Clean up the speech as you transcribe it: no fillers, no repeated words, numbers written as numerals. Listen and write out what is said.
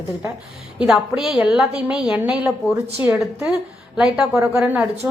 எடுத்துக்கிட்டேன். இது அப்படியே எல்லாத்தையுமே எண்ணெயில் பொரித்து எடுத்து லைட்டாக கொர கொரன்னு அடிச்சும்.